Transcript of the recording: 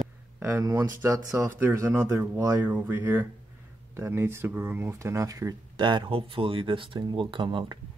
And once that's off, there's another wire over here that needs to be removed, and after that, hopefully this thing will come out.